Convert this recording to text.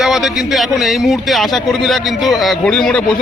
দেওয়াতে কিন্তু এখন এই মুহূর্তে আশাকর্মীরা কিন্তু ঘড়ির মোড়ে বসে।